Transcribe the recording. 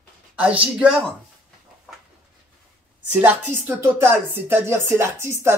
À Giger, c'est l'artiste total, c'est-à-dire c'est l'artiste.